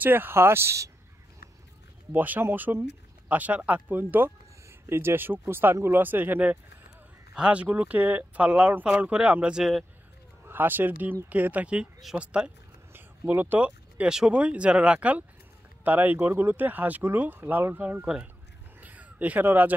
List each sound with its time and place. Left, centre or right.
0.0 s speech: right
2.1 s speech: right
7.3 s speech: centre
10.4 s speech: right
12.9 s a sound: right
14.1 s speech: centre
18.8 s crow: centre